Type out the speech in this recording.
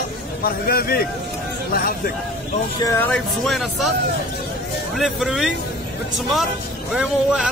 مرحبا بك، الله يحفظك. Donc رايب زوين الصاد ب les fruits بالتمر، vraiment واعر.